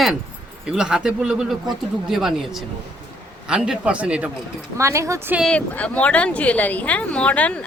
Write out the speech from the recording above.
এগুলো হাতে পড়লে বলবে কতটুক দিয়ে বানিয়েছেন, 100% এটা বলবে। মানে হচ্ছে মডার্ন জুয়েলারি, হ্যাঁ, মডার্ন।